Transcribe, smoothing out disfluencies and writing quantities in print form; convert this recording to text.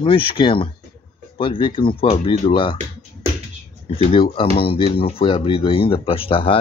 No esquema, pode ver que não foi abrido lá, entendeu? A mão dele não foi abrido ainda para estar.